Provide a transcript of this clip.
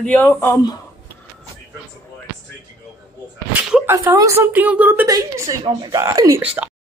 Video, I found something a little bit amazing. Oh my god, I need to stop.